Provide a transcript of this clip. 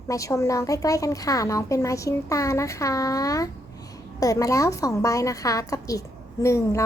มาชมน้องใกล้ๆกันค่ะ น้องเป็นไม้ชิ้นตานะคะ เปิดมาแล้ว2ใบนะคะกับอีก1